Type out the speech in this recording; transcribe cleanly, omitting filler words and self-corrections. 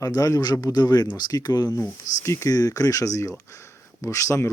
А далі вже буде видно, скільки, ну, скільки криша з'їла. Бо ж самі.